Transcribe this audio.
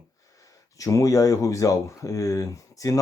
Чому я його взяв? Ціна.